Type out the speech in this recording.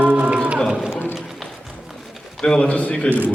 맞췄다. 내가 맞췄으니까 이제.